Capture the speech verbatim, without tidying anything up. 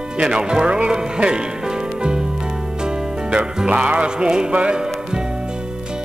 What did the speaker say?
In a world of hate, the flowers won't bud.